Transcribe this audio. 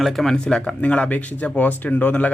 മനസ്സിലാക്കാം. നിങ്ങൾ അപേക്ഷിച്ച പോസ്റ്റ് ഉണ്ടോ എന്നുള്ള.